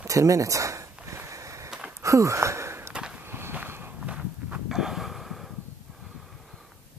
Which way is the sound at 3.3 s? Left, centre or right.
Right.